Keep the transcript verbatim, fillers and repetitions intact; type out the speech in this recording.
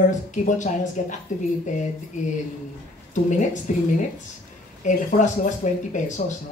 Cable channels get activated in two minutes, three minutes. And for as low as twenty pesos, no?